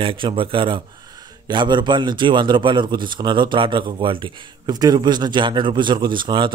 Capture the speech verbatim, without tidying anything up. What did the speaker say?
Action ప్రకారం యాభై రూపాయల నుంచి వంద రూపాయల వరకు తీసుకున్నారు. థర్డ్ రకం quality fifty rupees నుంచి హండ్రెడ్ రూపీస్ వరకు తీసుకున్నారు.